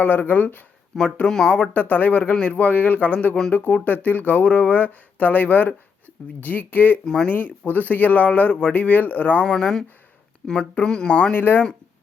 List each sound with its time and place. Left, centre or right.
0.0 s speech: left
0.9 s speech: centre
1.7 s speech: left
2.3 s speech: left
2.6 s speech: left
7.0 s speech: centre
7.3 s speech: left
8.7 s speech: left
9.5 s speech: centre
11.3 s speech: left